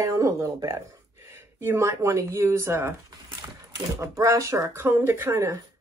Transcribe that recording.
Down a little bit. You might want to use a brush or a comb to kind of